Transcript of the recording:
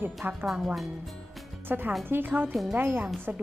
หยุดพักกลางวัน สถานที่เข้าถึงได้อย่างสะด